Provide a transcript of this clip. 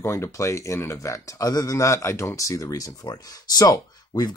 Going to play in an event. Other than that, I don't see the reason for it. So we've